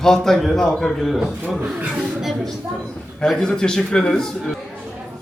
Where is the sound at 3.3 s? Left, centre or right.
Centre.